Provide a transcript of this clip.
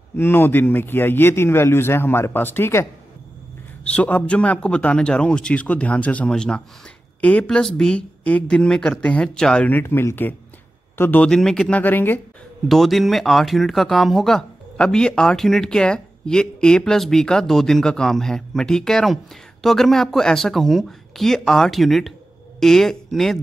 9 दिन में किया। ये तीन वैल्यूज हैं हमारे पास, ठीक है। सो अब जो मैं आपको बताने जा रहा हूँ उस चीज़ को ध्यान से समझना। A plus B एक दिन में करते हैं 4 यूनिट मिलके, तो 2 दिन में कितना करेंगे? 2 दिन में 8 यूनिट का काम होगा। अब ये 8 यूनिट क्या है? ये A plus B का 2 दिन का काम है, मैं ठीक कह रहा हूँ? तो अगर मैं आपको ऐसा कहूँ कि ये 8 यूनिट A ने